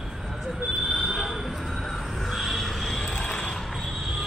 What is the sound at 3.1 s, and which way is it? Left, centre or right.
Creak, left.